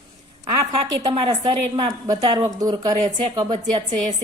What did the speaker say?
આ ફાકી તમારા શરીરમાં બધા રોગ દૂર કરે છે. કબજિયાત છે.